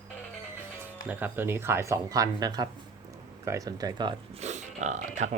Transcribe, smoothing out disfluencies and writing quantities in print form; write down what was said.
นะครับ ตัวนี้ขาย 2,000 นะครับ ใครสนใจก็ ทัก